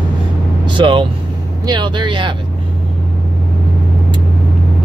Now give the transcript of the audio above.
So, you know, there you have it.